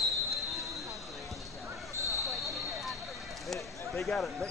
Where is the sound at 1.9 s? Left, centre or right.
Right.